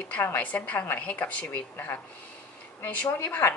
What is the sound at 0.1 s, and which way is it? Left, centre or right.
A woman's voice, left.